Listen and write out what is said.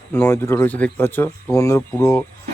9 দুটো রয়েছে দেখতে পাচ্ছ। তো বন্ধুরা পুরো।